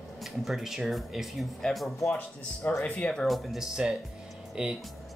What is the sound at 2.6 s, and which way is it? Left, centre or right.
Speech, left.